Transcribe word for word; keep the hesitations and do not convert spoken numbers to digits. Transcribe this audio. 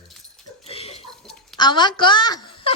เอามาก่อน